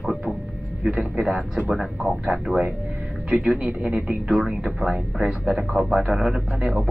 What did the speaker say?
ກົດປຸ່ມຢູ່ເທິງເພດານເຊິ່ງບ່ອນນັ່ງຂອງທ່ານດ້ວຍ. Should you need anything during the flight, press the call button on the panel.